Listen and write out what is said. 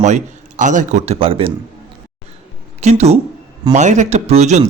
আদায় করতে পারবেন। কিন্তু মায়ের একটা প্রয়োজন।